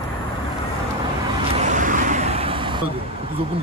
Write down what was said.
It is open.